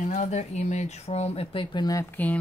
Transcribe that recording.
Another image from a paper napkin.